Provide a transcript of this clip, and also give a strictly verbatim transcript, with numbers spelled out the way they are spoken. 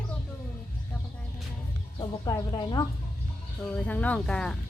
กกดูนี่ก็บ่ไกลปานใด ก็บ่ไกลบ่ได้เนาะเออทางน้องก็